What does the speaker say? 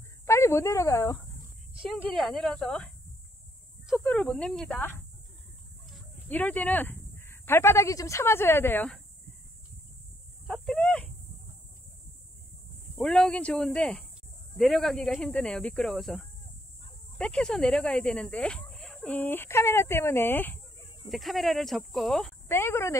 빨리 못 내려가요. 쉬운 길이 아니라서 속도를 못 냅니다. 이럴 때는 발바닥이 좀 참아줘야 돼요. 아, 뜨거워! 올라오긴 좋은데 내려가기가 힘드네요. 미끄러워서. 백해서 내려가야 되는데 이 카메라 때문에 이제 카메라를 접고 백으로.